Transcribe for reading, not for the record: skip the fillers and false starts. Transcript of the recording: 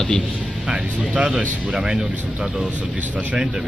Il risultato è sicuramente un risultato soddisfacente.